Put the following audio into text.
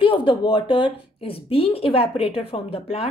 Of the water is being evaporated from the plant.